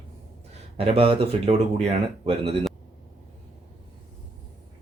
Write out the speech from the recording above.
അരഭാഗത്ത് ഫ്രില്ലോട് കൂടിയാണ് വരുന്നത്.